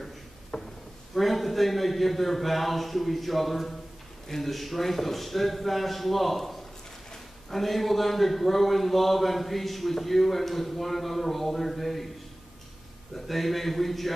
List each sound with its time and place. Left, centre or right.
0.5 s a sound: left
1.1 s speech: centre
7.5 s speech: centre
13.1 s speech: centre